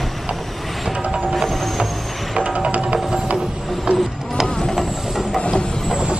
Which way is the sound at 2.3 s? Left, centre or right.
Right.